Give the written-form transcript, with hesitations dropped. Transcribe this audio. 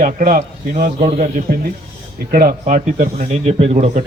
అక్కడ శ్రీనివాస్ గౌడ్ గారు చెప్పింది, ఇక్కడ పార్టీ తరఫున నేను చెప్పేది కూడా ఒకటే.